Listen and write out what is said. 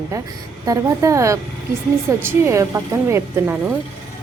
తర్వాత కిస్మిస్ వచ్చి పక్కన వేపుతున్నాను.